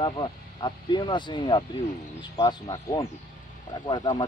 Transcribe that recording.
Apenas em abrir o espaço na Kombi para guardar.